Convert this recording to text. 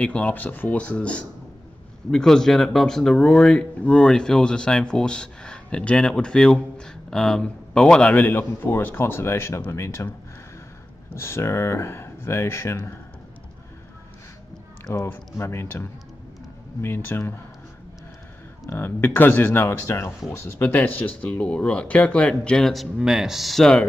Equal and opposite forces. Because Janet bumps into Rory, Rory feels the same force that Janet would feel. But what they're really looking for is conservation of momentum. Conservation of momentum. Because there's no external forces, but that's just the law. Right, calculate Janet's mass. So